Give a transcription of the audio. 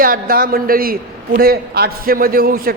8-10 मंडळी पुढे 800मध्ये होऊ शकते.